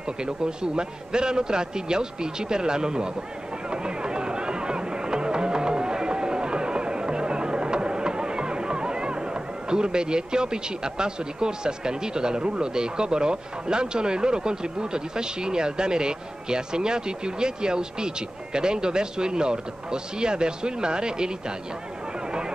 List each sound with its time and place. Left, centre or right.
0.2 s a man's voice: right